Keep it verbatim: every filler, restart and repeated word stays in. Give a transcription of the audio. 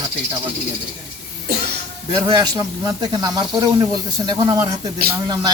হাতে এটা আবার দিয়ে দেয়। বের হয়ে আসলাম বিমান থেকে নামার পরে উনি বলতেছেন এখন আমার হাতে দেন। আমি বললাম না।